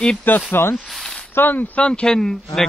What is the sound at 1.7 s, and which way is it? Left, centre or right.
Speech, centre.